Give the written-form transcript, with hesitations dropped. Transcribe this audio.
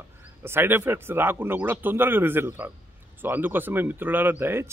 Side effects రాకుండా కూడా తొందరగా రిజల్ట్ రాదు. సో అందుకోసమే మిత్రులారా, దయచేసి.